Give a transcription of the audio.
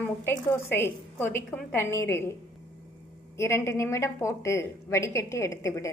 முட்டைக்கோஸை கொதிக்கும் தண்ணீரில் 2 நிமிடம் போட்டு வடிகட்டி எடுத்துவிட.